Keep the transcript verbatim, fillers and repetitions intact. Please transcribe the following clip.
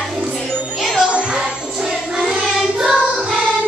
Can do. I can take my handle and